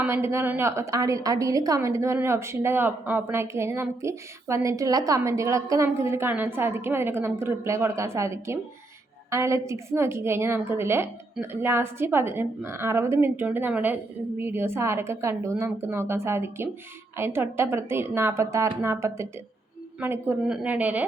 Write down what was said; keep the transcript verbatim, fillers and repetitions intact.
Comment എന്ന് പറഞ്ഞ അടി അടിയിൽ കമൻറ്റ് എന്ന് പറഞ്ഞ ഓപ്ഷൻ ഉണ്ട്. അത് ഓപ്പൺ ആക്കി കഴിഞ്ഞാൽ നമുക്ക് വന്നിട്ടുള്ള കമൻറ്റുകളൊക്കെ നമുക്കിതിൽ കാണാൻ സാധിക്കും. അതിനൊക്കെ നമുക്ക് റിപ്ലൈ കൊടുക്കാൻ സാധിക്കും. അനലറ്റിക്സ് നോക്കിക്കഴിഞ്ഞാൽ നമുക്കിതിൽ ലാസ്റ്റ് പതി അറുപത് മിനിറ്റ് കൊണ്ട് നമ്മുടെ വീഡിയോസ് ആരൊക്കെ കണ്ടു എന്ന് നമുക്ക് നോക്കാൻ സാധിക്കും. അതിന് തൊട്ടപ്പുറത്ത് നാൽപ്പത്താറ് നാൽപ്പത്തെട്ട് മണിക്കൂറിനിടയിൽ.